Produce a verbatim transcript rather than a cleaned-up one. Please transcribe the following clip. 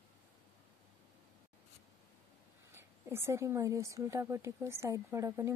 यसरी मैले सुल्टापट्टिको साइडबाट पनि।